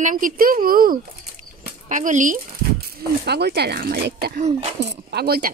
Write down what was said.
নাম কি তুবু? পাগলি, পাগল চারা আমার একটা পাগল চারা।